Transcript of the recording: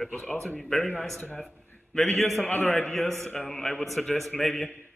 That would also be very nice to have. Maybe you have some other ideas. I would suggest maybe.